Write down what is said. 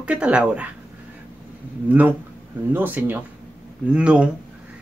¿Qué tal ahora? No, no señor, no.